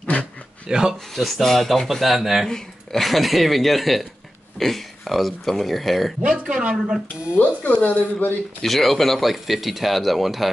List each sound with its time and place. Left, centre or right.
0.0 s a sound: left
0.7 s speech: centre
1.1 s speech: centre
2.4 s speech: centre
6.4 s speech: centre
7.3 s speech: left
8.6 s speech: centre